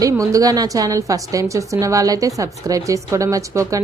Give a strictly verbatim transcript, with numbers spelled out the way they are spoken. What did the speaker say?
ముందుగా నా channel first time చూస్తున్న వాళ్ళైతే సబ్స్క్రైబ్ చేసుకోవడం మర్చిపోకండి.